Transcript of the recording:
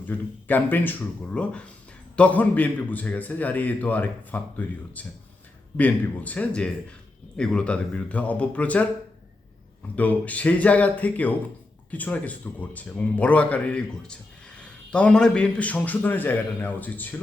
Campaign শুরু করলো, তখন বিএনপি বুঝে গেছে যে আরে এ তো আরেক ফাঁক তৈরি হচ্ছে। বিএনপি বলছে যে এগুলো তাদের বিরুদ্ধে অপপ্রচার। তো সেই জায়গা থেকেও কিছু না কিছু তো ঘটছে এবং বড় আকারেরই ঘটছে। তো আমার মনে হয় বিএনপির সংশোধনের জায়গাটা নেওয়া উচিত ছিল।